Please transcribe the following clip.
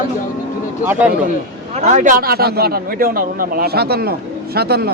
58। এটা 58, 58, এটা ওনার মাল। 57, 57।